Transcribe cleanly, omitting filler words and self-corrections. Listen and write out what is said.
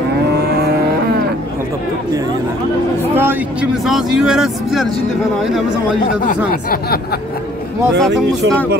Aldab turibdi yana. Usta ikkimiz az yiverasiz bizlar jillixona, yine bu zaman yerda tursangiz. Mol sotimizdan.